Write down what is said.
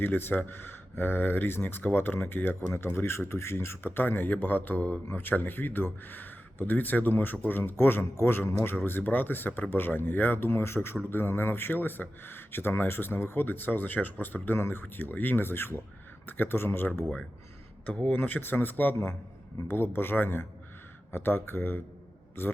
Діляться різні екскаваторники, як вони там вирішують ту чи інше питання. Є багато навчальних відео. Подивіться, я думаю, що кожен може розібратися при бажанні. Я думаю, що якщо людина не навчилася, чи там навіть щось не виходить, це означає, що просто людина не хотіла, їй не зайшло. Таке теж, на жаль, буває. Того навчитися не складно, було б бажання. А так.